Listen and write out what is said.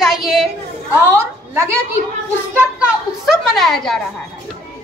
चाहिए और लगे कि पुस्तक का उत्सव मनाया जा रहा है।